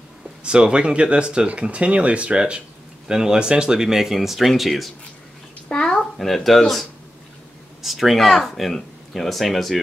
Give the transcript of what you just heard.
So if we can get this to continually stretch, then we'll essentially be making string cheese. And it does string off in, you know, the same as you